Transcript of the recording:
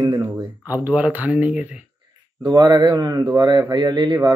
3 दिन हो गए। आप दोबारा थाने नहीं गए थे? दोबारा गए, उन्होंने दोबारा FIR ले ली।